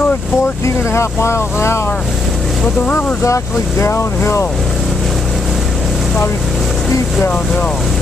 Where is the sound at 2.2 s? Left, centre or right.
Centre.